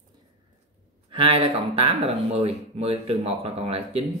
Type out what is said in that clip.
2 ta cộng 8 là bằng 10, 10 trừ 1 là còn lại 9.